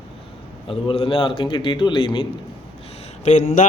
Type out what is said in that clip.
അതുപോലെ തന്നെ ആർക്കും കിട്ടിയിട്ടുമില്ല ഈ മീൻ. അപ്പോൾ എന്താ.